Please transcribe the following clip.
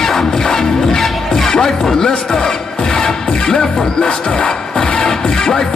Right foot, left up. Left foot, left up. Right.